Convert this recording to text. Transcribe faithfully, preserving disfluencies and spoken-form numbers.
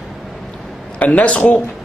النسخ.